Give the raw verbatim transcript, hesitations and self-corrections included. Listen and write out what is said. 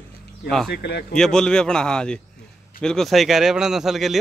हाँ, ये बुल भी अपना। हाँ जी, बिल्कुल सही कह रहे हैं, अपना नस्ल के लिए।